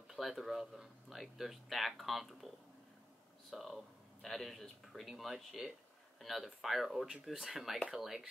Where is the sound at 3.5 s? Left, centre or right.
Centre.